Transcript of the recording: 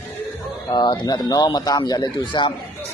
ទំនាក់ទំនងមកតាមរយៈលេខទូរស័ព្ទ។